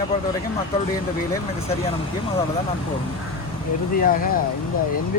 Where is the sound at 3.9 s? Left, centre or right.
Left.